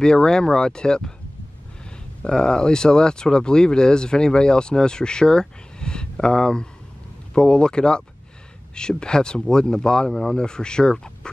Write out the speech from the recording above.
Be a ramrod tip. At least that's what I believe it is, if anybody else knows for sure. But we'll look it up. Should have some wood in the bottom, I don't know for sure.